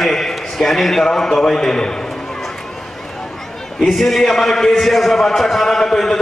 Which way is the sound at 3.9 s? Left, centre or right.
Centre.